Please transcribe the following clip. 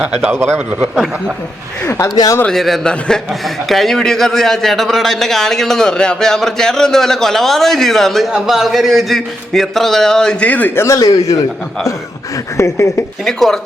അത് പറയാൻ പറ്റില്ല. അത് ഞാൻ പറഞ്ഞുതരാം എന്താണ്. കഴിഞ്ഞ വീഡിയോക്കകത്ത് ഞാൻ ചേട്ടൻ പറഞ്ഞ എന്നെ കാണിക്കണ്ടെന്ന് പറഞ്ഞു. അപ്പൊ ഞാൻ പറഞ്ഞു ചേട്ടൻ എന്ത് വല്ല കൊലപാതകം ചെയ്താന്ന്. അപ്പൊ ആൾക്കാർ ചോദിച്ചു നീ എത്ര കൊലപാതകം ചെയ്ത് എന്നല്ലേ ചോദിച്ചത്. ഇനി കുറച്ച്.